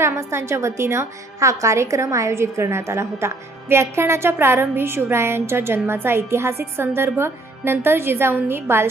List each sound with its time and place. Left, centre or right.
0.0 s a woman's voice: right